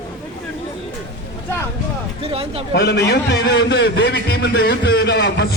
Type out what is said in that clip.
முதல்ல இந்த யூத் இது வந்து தேவி டீம் இந்த யூத் ஃபர்ஸ்ட்.